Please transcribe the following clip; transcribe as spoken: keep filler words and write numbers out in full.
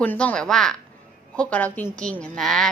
คุณต้องแบบว่า คบกับเราจริงๆอะนะ